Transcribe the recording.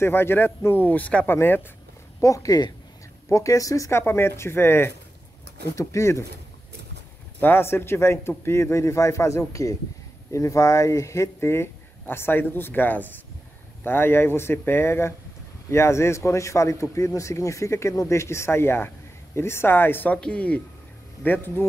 Vai direto no escapamento. Por quê? Porque se o escapamento tiver entupido, tá? Se ele tiver entupido, ele vai fazer o quê? Ele vai reter a saída dos gases, tá? E aí você pega, e às vezes quando a gente fala entupido, não significa que ele não deixe de sair ar. Ele sai, só que dentro do